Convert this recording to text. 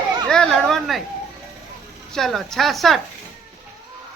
એ લડવાનું નહીં. ચલો, 66.